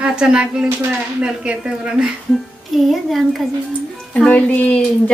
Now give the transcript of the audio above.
Achanak ling pura nel kete pura. Iya, jan kaji bana. Endo ili.